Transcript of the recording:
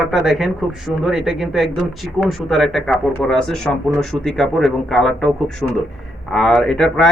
দেখেন খুব সুন্দর, এটা কিন্তু একদম চিকন সুতার একটা কাপড় করা আছে, সম্পূর্ণ সুতি কাপড় এবং কালারটাও খুব সুন্দর। আর এটার প্রাইস।